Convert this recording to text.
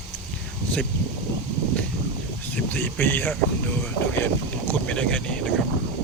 14 ปีฮะดูทุเรียนมังคุดไม่ได้แค่นี้นะครับ